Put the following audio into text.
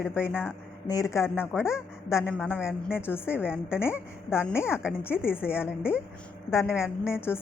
చెడిపోయినా నీరు కారినా కూడా దాన్ని మనం వెంటనే చూసి వెంటనే దాన్ని అక్కడి నుంచి తీసేయాలండి. దాన్ని వెంటనే చూసి.